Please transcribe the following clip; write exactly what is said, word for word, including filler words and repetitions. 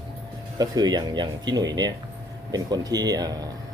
ก็คืออย่างอย่างพี่หนุ่ยเนี่ยเป็นคนที่เอ่อ